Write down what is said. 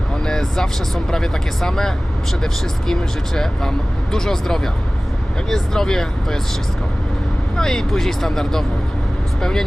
One zawsze są prawie takie same. Przede wszystkim życzę Wam dużo zdrowia. Jak jest zdrowie, to jest wszystko. No i później standardowo spełnienie.